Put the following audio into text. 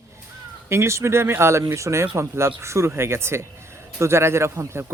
English মিডিয়ামে আল আমিন মিশনে form fill up শুরু হয়ে গেছে। তো যারা যারা form fill up